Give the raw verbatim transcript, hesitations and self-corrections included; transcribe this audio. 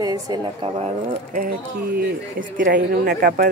Es el acabado. Aquí traen una capa.